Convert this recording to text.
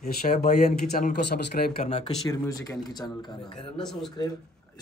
ये शोएब भाई है, इनकी चैनल को सब्सक्राइब करना, कशीर म्यूजिक है इनकी चैनल का नाम। करना सब्सक्राइब।